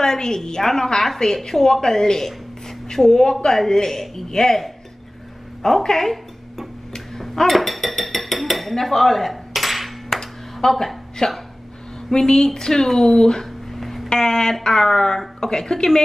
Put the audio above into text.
I don't know how I say it. Chocolate. Chocolate. Yes. Okay. All right. Okay, enough of all that. Okay, so we need to add our, okay, cooking mix.